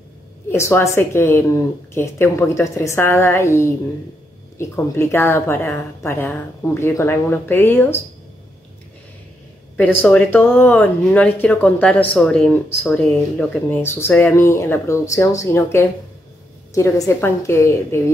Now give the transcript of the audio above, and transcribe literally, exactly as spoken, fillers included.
Eso hace que, que esté un poquito estresada y, y complicada para, para cumplir con algunos pedidos. Pero sobre todo no les quiero contar sobre, sobre lo que me sucede a mí en la producción, sino que quiero que sepan que debido